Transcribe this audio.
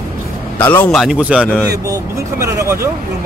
날라온 거 아니고서야는. 이게 뭐 무슨 카메라라고 하죠? 이런.